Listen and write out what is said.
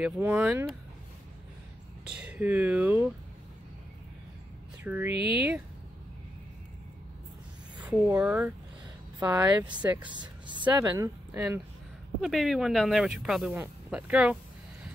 We have 1, 2, 3, 4, 5, 6, 7, and a little baby one down there, which you probably won't let grow.